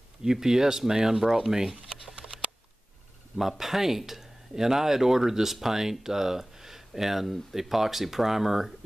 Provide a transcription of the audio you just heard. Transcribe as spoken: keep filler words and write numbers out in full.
U P S man brought me my paint, and I had ordered this paint uh, and epoxy primer.